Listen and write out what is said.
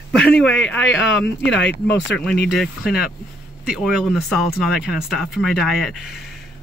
But anyway, I most certainly need to clean up the oil and the salt and all that kind of stuff for my diet.